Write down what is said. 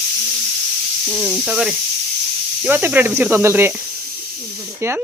ತಗೋರಿ. ಇವತ್ತೇ bread biscuit ತಂದಲ್ರಿ. ಏನು?